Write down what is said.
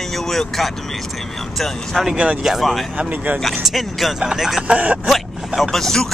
In your whip, cop the mixtape, man. I'm telling you. How many guns you got, my nigga? How many guns? Got 10 guns, my nigga. What? A bazooka.